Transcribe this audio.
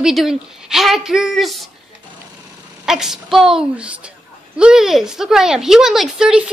Be doing Hackers Exposed. Look at this. Look where I am. He went like 30 feet.